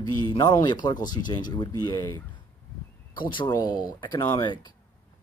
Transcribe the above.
Be not only a political sea change, it would be a cultural, economic,